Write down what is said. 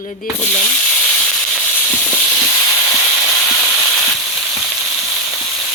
দিয়ে দিলাম।